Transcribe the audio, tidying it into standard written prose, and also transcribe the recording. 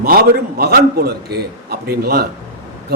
மாபெரும் மகான் போல இருக்கு அப்படின்லாம்.